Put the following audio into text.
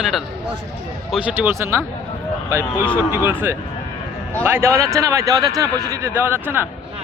এটার 65 বলছেন না ভাই? 65 বলছে ভাই, দেওয়া যাচ্ছে না ভাই, দেওয়া যাচ্ছে না, 65-তে দেওয়া যাচ্ছে না।